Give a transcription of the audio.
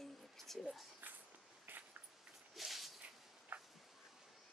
Ku kibabi.